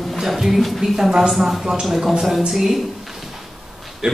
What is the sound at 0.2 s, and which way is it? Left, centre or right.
Speech, centre.